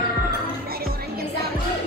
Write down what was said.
Dari orang Jepang.